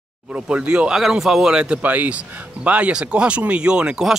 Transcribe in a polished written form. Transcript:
Pero por Dios, háganle un favor a este país. Váyase, coja sus millones, coja.